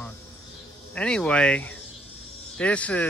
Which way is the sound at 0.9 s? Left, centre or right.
Centre.